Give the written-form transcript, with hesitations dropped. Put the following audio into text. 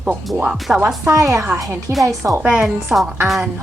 บวกบวกๆแต่ว่าไส้อะค่ะ เห็นที่ไดโซเป็น 2 อัน